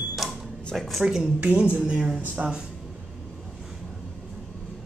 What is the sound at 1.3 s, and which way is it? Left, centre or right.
Speech, right.